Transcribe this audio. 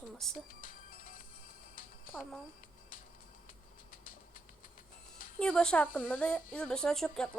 Olması. Parmağım. Yılbaşı hakkında da yılbaşına çok yaklaşık.